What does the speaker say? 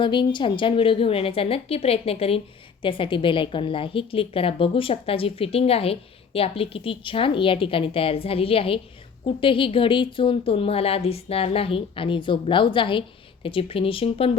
नवीन छान छान व्हिडिओ घेऊन येण्याचा नक्की प्रयत्न करीन. त्यासाठी बेल आयकॉनलाही क्लिक करा. बघू शकता जी फिटिंग आहे ती आपली किती छान या ठिकाणी तयार झालेली आहे. कुठेही घडी चून तुम्हाला दिसणार नाही आणि जो ब्लाऊज आहे त्याची फिनिशिंग पण.